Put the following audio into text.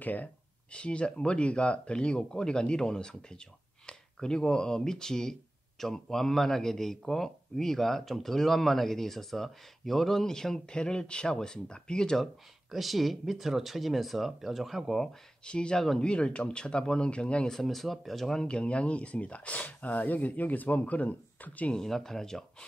이렇게 시작, 머리가 들리고 꼬리가 내려오는 상태죠. 그리고 밑이 좀 완만하게 돼 있고 위가 좀 덜 완만하게 돼 있어서 이런 형태를 취하고 있습니다. 비교적 끝이 밑으로 처지면서 뾰족하고 시작은 위를 좀 쳐다보는 경향이 있으면서 뾰족한 경향이 있습니다. 여기서 보면 그런 특징이 나타나죠.